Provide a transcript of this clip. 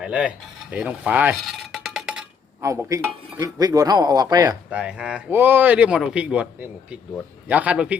ไปเลย เทลงไป เอาบักพริกโดดเฮาเอาออกไปอ่ะ ตายห่า โอ้ยเรียกหมดบักพริกโดด นี่หมูพริกโดด อย่าคัดบักพริก